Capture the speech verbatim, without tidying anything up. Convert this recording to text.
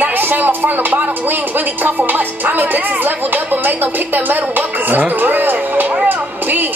Not ashamed I'm from the bottom, we ain't really come from much. I made bitches leveled up and made them pick that metal up, cause it's the real. B.